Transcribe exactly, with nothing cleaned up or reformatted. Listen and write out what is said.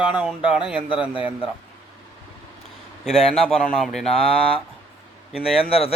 உண்டான எந்திரம் இந்த எந்திரம். இதை என்ன பண்ணணும் அப்படின்னா, இந்த எந்திரத்தை.